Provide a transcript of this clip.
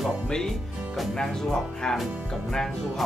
Học Mỹ, cẩm nang du học Hàn, cẩm nang du học.